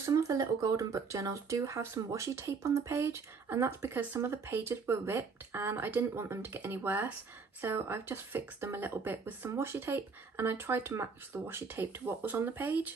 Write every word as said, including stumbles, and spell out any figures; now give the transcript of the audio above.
Some of the little golden book journals do have some washi tape on the page, and that's because some of the pages were ripped and I didn't want them to get any worse, so I've just fixed them a little bit with some washi tape, and I tried to match the washi tape to what was on the page.